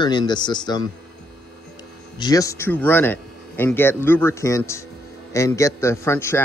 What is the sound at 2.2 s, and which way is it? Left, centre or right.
Speech, centre.